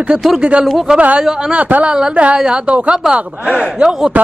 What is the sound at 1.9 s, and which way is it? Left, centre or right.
A man's voice, centre.